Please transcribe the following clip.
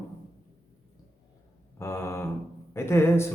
అయితే.